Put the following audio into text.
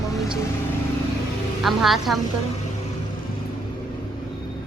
મમ્મીજી, આમ હાથ આમ કરો.